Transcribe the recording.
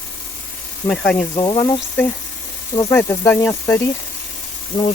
Механізовано все. Ну, знаєте, здання старі, ну.